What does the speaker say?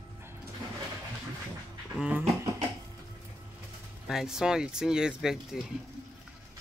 My son 18 years birthday.